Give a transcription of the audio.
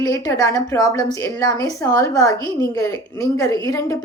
ரிலேட்டடான ப்ராப்ளம்ஸ் எல்லாமே சால்வ் ஆகி நீங்கள் இரண்டு.